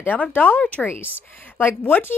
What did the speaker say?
Down of Dollar Trees. Like, what do